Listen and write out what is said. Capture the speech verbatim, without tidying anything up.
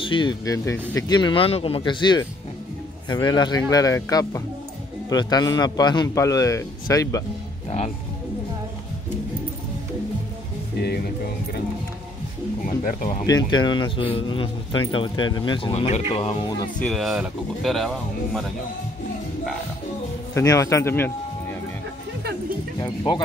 Sí, de, de, de aquí mi mano como que sí ve. Se ve la ringlera de capa. Pero está en una, un palo de ceiba. Está alto. Y hay uno que es un gran. Con Alberto bajamos. Bien, tiene unos, unos treinta botellas de miel. Con Alberto bajamos una así de, de la cocotera, abajo, un marañón. Claro. Tenía bastante miel. Tenía miel. Poca.